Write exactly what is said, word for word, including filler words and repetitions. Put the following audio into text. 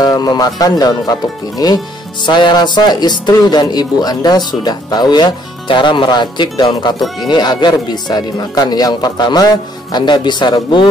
Memakan daun katuk ini, saya rasa istri dan ibu Anda sudah tahu ya cara meracik daun katuk ini agar bisa dimakan. Yang pertama, Anda bisa rebus.